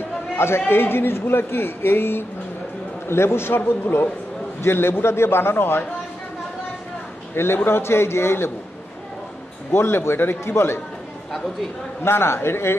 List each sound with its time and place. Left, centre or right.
0.4 s a man's voice: left
7.3 s a man's voice: left
9.7 s a man's voice: left
12.0 s a man's voice: left